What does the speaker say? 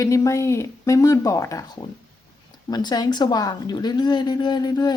นี่ไม่มืดบอดอะคุณ เหมือนแสงสว่างอยู่เรื่อยๆเรื่อยๆเรื่อยๆ